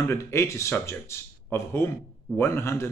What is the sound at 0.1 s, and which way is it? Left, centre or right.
Speech, left.